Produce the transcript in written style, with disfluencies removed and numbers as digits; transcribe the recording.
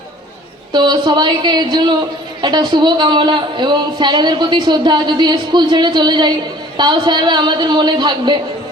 তো সবাইকে এর জন্য একটা শুভকামনা এবং স্যারেদের প্রতি শ্রদ্ধা। যদি স্কুল ছেড়ে চলে যাই তাও স্যাররা আমাদের মনে থাকবে।